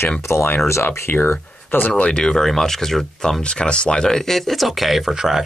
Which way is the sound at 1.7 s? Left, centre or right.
Left.